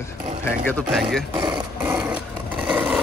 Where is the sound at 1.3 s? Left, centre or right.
Centre.